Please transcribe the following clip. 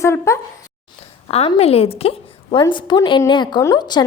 ಸ್ವಲ್ಪ. ಆಮೇಲೆ ಇದಕ್ಕೆ 1 ಸ್ಪೂನ್ ಎಣ್ಣೆ ಹಾಕ್ಕೊಂಡು ಚೆನ್ನಾಗಿ.